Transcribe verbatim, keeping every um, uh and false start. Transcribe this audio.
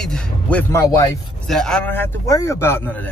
With my wife is that I don't have to worry about none of that.